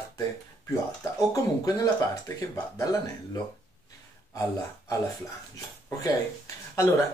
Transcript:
Parte più alta, o comunque nella parte che va dall'anello alla flangia. Ok? Allora,